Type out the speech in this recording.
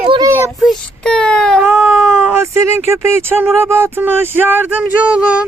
Buraya yapıştı. Aa, Asel'in köpeği çamura batmış. Yardımcı olun.